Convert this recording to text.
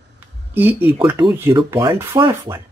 E equal to 0.51.